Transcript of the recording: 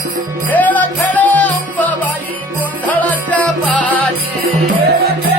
खेळ खेळ अंबाबाई गोंधळाच्या पायी.